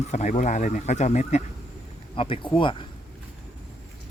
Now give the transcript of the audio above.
สมัยโบราณเลยเนี่ยเขาจะเอาเม็ดเนี่ย เอาไปคั่ว